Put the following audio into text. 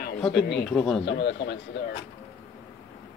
하드부분 돌아가는데? Some of the comments that are.